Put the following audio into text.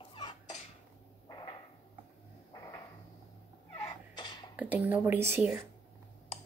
Good thing nobody's here.